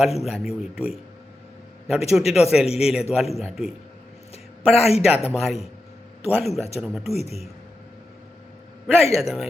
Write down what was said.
လှူတာမျိုးတွေတွေ့။နောက်တချို့ TikTok ဆယ်လီလေးလည်းသွားလှူတာတွေ့။ပရဟိတသမားတွေသွားလှူတာကျွန်တော်မတွေ့သေးဘူး။ပရဟိတသမား။